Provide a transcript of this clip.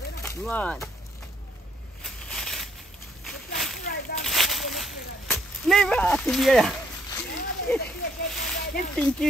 Man. Never to be here. You think you